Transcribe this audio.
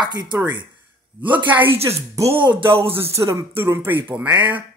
Rocky 3. Look how he just bulldozes through them people, man.